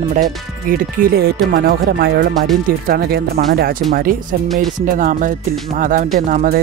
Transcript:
നമ്മുടെ ഇടുക്കിയിലെ ഏറ്റവും മനോഹരമായുള്ള മരിയൻ തീർത്ഥാടന കേന്ദ്രമാണ് രാജകുമാരി. സെൻറ്റ് മേരീസിന്റെ നാമത്തിൽ, മാതാവിന്റെ നാമധേയത്തിൽ.